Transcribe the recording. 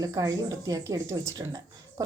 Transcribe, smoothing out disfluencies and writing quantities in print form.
കഴുകി വൃത്തിയാക്കി എടുത്ത് വെച്ചിട്ടുണ്ട്.